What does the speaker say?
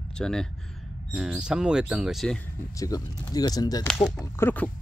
전에 삽목했던 것이 지금 이것은 이제 꼭 그렇게.